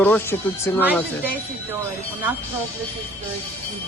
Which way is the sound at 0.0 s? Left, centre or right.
Centre.